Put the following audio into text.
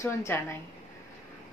জানাই।